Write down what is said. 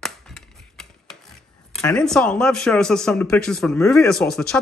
And inside on left shows us some depictions from the movie, as well as the